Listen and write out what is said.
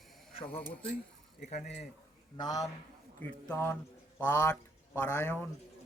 স্বভাবতই এখানে নাম, কীর্তন, পাঠ, পারায়ণ।